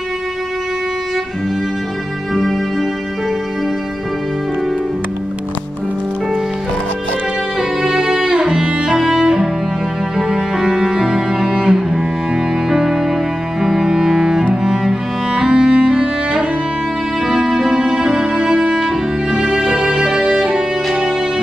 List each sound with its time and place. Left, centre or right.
7.8 s music: right
8.9 s music: centre
10.1 s cello: centre
13.6 s music: centre
13.8 s cello: centre
14.5 s music: centre